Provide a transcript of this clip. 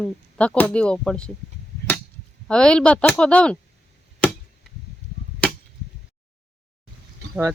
ધક્કો દેવો પડશે. હવે ઇલબા ધક્કો દઉં ને. હવે.